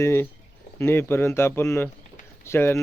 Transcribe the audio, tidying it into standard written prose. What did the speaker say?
नेईपर्यंत आपण शेळ्यांना.